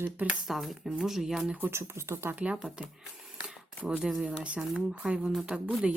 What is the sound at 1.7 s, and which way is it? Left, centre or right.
Speech, right.